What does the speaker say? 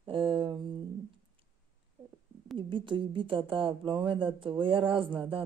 Iubitul, iubita ta, la un moment dat o ia razna, da?